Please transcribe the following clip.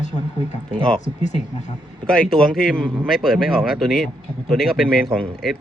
ชวนคุยกับ ถึงออก สุดพิเศษนะครับ แล้วก็อีกตัวที่ไม่เปิดไม่ออกนะตัวนี้ ตัวนี้ก็เป็น main ของ